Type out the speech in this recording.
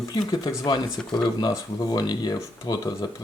Плівки так звані, це коли в нас в рулоні є впрота.